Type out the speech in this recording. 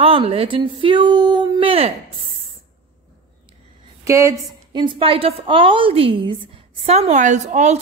Omelette in few minutes. Kids, in spite of all these, some oils also